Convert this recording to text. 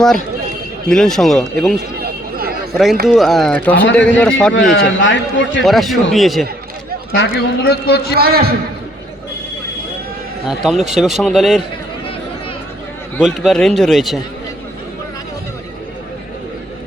আমার মিলন সংগ্রহ এবং ওরা কিন্তু টসে কিন্তু ওরা শট নিয়েছে, ওরা শুট নিয়েছে। তাকে অনুরোধ করছি বাইরে আসুন। তমলুক সেবক সংঘ দলের গোলকিপার রেঞ্জও রয়েছে।